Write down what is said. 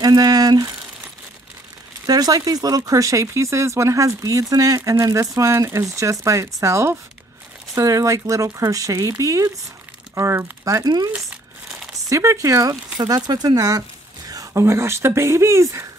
And then there's like these little crochet pieces. One has beads in it, and then this one is just by itself. So they're like little crochet beads or buttons. Super cute. So that's what's in that. Oh my gosh, the babies.